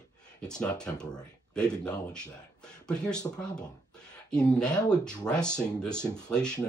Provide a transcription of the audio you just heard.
It's not temporary. They've acknowledged that. But here's the problem. In now addressing this inflation